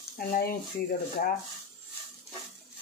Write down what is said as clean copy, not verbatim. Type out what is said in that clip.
നന്നായി മിക്സ് ചെയ്ത് കൊടുക്കുക.